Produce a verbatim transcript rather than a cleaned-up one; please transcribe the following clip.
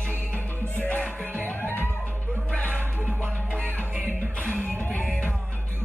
Circling the globe around with one wing and keep it on.